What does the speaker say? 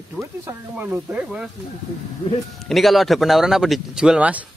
Duit saking manute, Mas. Ini kalau ada penawaran apa dijual, Mas?